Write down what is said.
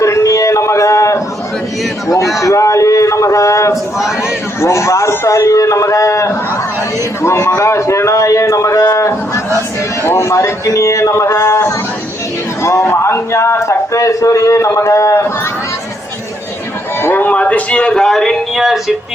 கரண்யே நமக. ஓம் சிவாலயே நமக. ஓம் வார்த்தாலியே நமக. ஓம் மகாசேனாயே நமக. ஓம் அரிக்கினியே நமக. ஓம் ஆஞ்ஞா சக்கரேஸ்வரியே நமக. ஓம் அதிசய காரிண்ய சித்தி.